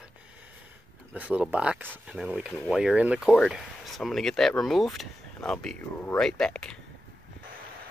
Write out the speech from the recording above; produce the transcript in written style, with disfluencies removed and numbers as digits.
This little box, and then we can wire in the cord. So I'm going to get that removed, and I'll be right back.